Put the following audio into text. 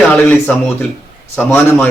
ആളുകൾ ഈ സമൂഹത്തിൽ സമാനമായ.